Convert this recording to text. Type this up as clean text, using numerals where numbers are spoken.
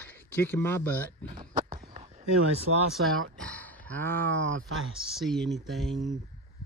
Kicking my butt. Anyway, Sloss out. Oh, if I see anything.